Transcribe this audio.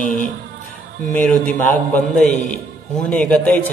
मेरो दिमाग बन्दै हुने कतै।